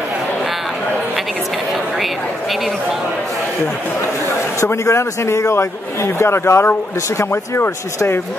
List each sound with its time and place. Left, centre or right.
4.6 s a man's voice: left